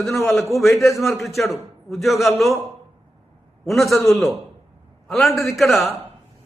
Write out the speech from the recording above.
చదివిన వాళ్లకు వెయిటేజ్ మార్కులు ఇచ్చాడు ఉద్యోగాల్లో, ఉన్న చదువుల్లో. అలాంటిది ఇక్కడ.